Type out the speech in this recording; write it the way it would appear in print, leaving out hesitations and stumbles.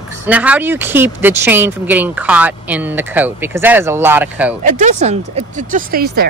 Now, how do you keep the chain from getting caught in the coat? Because that is a lot of coat. It doesn't. It just stays there.